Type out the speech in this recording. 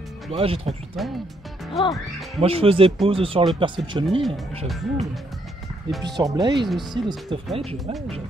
Bah, j'ai 38 ans. Oh. Moi, je faisais pause sur le perso de Chun-Li, j'avoue. Et puis sur Blaze aussi, de Street of Rage, ouais, j'avoue.